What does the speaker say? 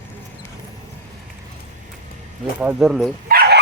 एक हात धरलंय.